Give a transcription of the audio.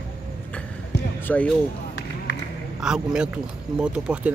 Isso aí eu argumento numa outra oportunidade.